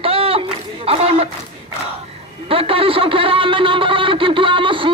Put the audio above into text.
ବେକାରୀ ସଂଖ୍ୟାରେ ଆମେ ନମ୍ବର 1, କିନ୍ତୁ ଆମ।